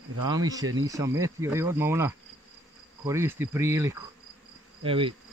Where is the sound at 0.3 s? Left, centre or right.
Centre.